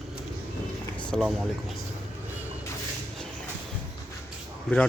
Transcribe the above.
আসসালামু আলাইকুম। বিরাট।